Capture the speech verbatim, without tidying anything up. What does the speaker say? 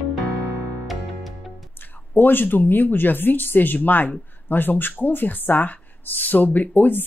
Hoje, domingo, dia vinte e seis de maio, nós vamos conversar sobre os